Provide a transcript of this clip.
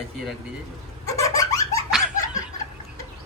Chirag.